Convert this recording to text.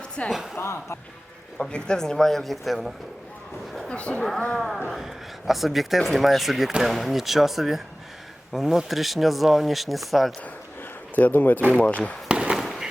Це. Об'єктив знімає об'єктивно. Абсолютно. А суб'єктив знімає суб'єктивно. Нічого собі. Внутрішньо-зовнішній сальто. То я думаю, тобі можна.